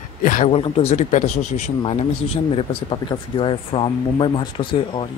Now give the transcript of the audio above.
Hi, welcome to Exotic Pet Association. My name is Ishan. मेरे पास puppy का video है from Mumbai Maharashtra से और।